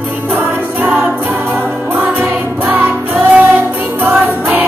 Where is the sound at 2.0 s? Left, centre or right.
Right.